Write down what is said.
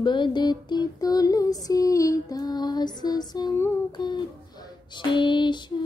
बदति तुलसीदास शंकर शेष।